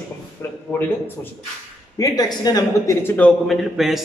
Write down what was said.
Clip ബോർഡിൽ സൂക്ഷിക്കാം. ഈ ടെക്സ്റ്റിനെ നമുക്ക് തിരിച്ച് ഡോക്യുമെന്റിൽ പേസ്റ്റ്.